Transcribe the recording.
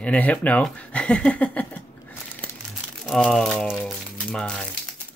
And a Hypno. Oh my.